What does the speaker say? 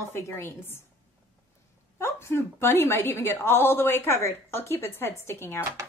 Figurines. Oh, the bunny might even get all the way covered. I'll keep its head sticking out.